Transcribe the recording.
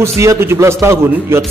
Usia 17 tahun, Yod.